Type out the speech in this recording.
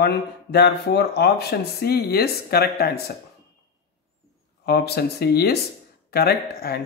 Therefore option C is correct answer. Option C is correct answer.